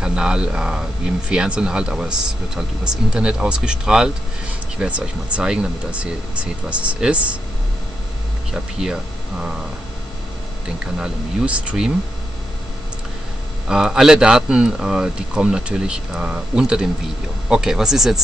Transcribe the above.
Kanal wie im Fernsehen halt, aber es wird halt übers Internet ausgestrahlt. Ich werde es euch mal zeigen, damit ihr seht, was es ist. Ich habe hier den Kanal im Ustream. Alle Daten, die kommen natürlich unter dem Video. Okay, was ist jetzt